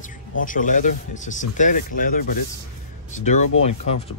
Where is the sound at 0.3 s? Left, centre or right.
Left.